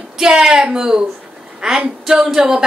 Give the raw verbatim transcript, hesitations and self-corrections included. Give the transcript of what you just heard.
Dare move and don't over.